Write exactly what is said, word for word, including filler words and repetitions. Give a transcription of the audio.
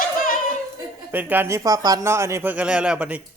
เป็นการยิบฟ้าควันเนาะอันนี้เพิ่นก็แล้วแล้วบัดนี้